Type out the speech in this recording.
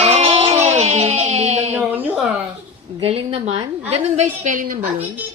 Hindi na nyonyo ah. Galing naman. Ganun ba yung spelling ng balon?